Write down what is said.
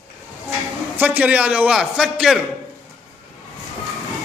فكر يا نواف، فكر.